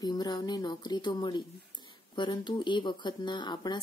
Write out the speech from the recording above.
ભીમરાવને નોકરી તો મળી, પરંતુ એ વખતના આપણા